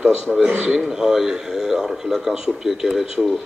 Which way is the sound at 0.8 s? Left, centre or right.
Centre.